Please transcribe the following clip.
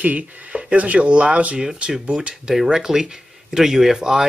It essentially allows you to boot directly into UEFI.